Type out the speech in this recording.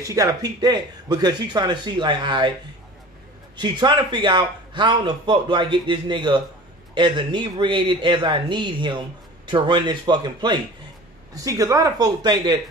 She got to peep that because she trying to see, like, all right, she trying to figure out how in the fuck do I get this nigga as inebriated as I need him to run this fucking play. See, because a lot of folks think that,